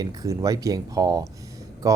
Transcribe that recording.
คืนไว้เพียงพอ ก็